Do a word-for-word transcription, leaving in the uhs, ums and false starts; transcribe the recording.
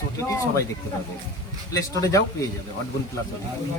OTT সবাই দেখতে পাবে। প্লে স্টোরে যাও, পেয়ে যাবে অটগুন প্লাস।